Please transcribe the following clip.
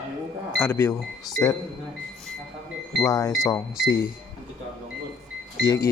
RW Z Y 24 EXE.